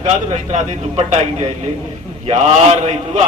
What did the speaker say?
ಯಾರಿಗಾದ್ರೂ ರೈತರ ಆದಾಯ ದುಪ್ಪಟ್ಟಾಗಿದೆಯಾ ಇಲ್ಲಿ? ಯಾರ ರೈತರಿಗೂ?